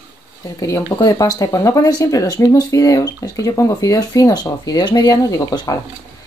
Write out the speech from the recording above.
Pero quería un poco de pasta y por no poner siempre los mismos fideos, es que yo pongo fideos finos o fideos medianos, digo, pues hala.